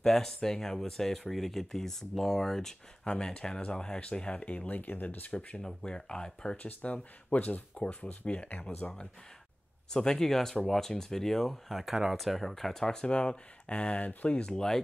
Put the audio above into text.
Best thing I would say is for you to get these large antennas. I'll actually have a link in the description of where I purchased them, which of course was via Amazon. So thank you guys for watching this video. I kind of here what Kai talks about, and please like,